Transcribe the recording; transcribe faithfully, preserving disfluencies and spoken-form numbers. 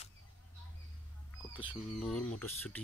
কত সুন্দর মটরশুঁটি।